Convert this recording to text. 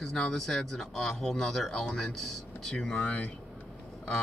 Because now this adds a whole nother element to my